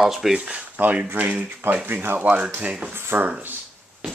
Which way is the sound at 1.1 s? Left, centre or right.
Right.